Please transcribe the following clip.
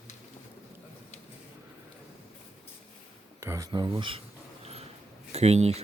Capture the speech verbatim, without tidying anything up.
To znowuż König.